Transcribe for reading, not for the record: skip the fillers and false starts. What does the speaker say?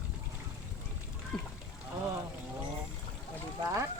Oh. O, di ba?